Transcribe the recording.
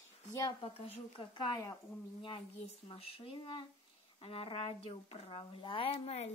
Я покажу, какая у меня есть машина. Она радиоуправляемая.